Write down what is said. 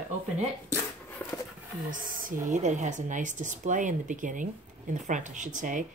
Open it, you'll see that it has a nice display in the beginning, in the front I should say.